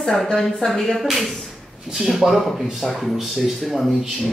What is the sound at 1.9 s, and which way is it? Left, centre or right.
Speech, centre.